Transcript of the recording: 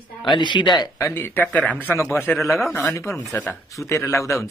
अलि सिधा, अलि ट्याक्क राम्रोसँग बसेर लगाऊ न, अनि पो हुन्छ त, सुतेर लाउँदा हुन्छ।